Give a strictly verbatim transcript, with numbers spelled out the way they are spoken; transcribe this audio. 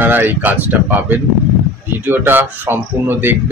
এই কাজটা পাবেন। ভিডিওটা সম্পূর্ণ দেখবেন।